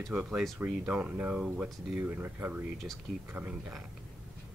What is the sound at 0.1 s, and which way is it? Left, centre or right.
Speech, centre.